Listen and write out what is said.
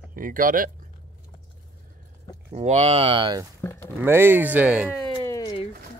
You got it? Wow. Amazing. Yay.